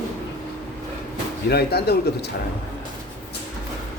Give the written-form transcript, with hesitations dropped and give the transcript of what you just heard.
미랑이 딴 데 오니까 더 잘하네.